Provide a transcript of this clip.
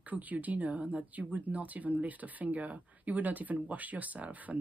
cook you dinner, and that you would not even lift a finger, you would not even wash yourself.